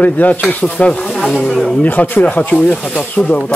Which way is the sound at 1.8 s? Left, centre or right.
Left.